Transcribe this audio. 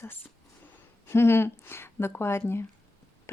Dokładnie.